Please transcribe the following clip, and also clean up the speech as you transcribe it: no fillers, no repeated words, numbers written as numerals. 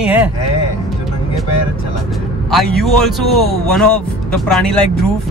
है? है, जो नंगे पैर चलाते हैं। Are you also one of the प्राणी like Dhruv?